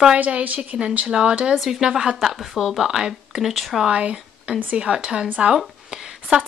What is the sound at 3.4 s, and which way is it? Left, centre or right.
Speech, centre.